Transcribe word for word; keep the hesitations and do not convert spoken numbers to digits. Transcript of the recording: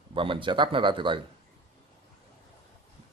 Và mình sẽ tách nó ra từ từ.